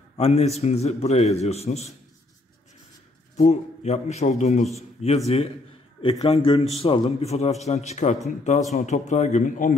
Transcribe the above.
Anne isminizi buraya yazıyorsunuz. Bu yapmış olduğumuz yazıyı ekran görüntüsü alın, bir fotoğrafçıdan çıkartın. Daha sonra toprağa gömün.